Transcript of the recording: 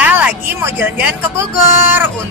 Lagi mau jalan-jalan ke Bogor.